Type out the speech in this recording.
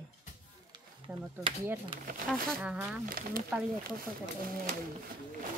La motosierra. Ajá. Ajá, un palo de coco que tenía ahí.